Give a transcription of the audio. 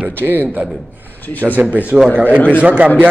el 80, ya se empezó a cambiar.